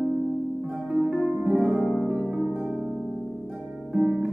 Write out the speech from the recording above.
(no speech)